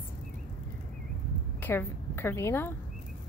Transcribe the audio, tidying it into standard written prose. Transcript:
Curvina?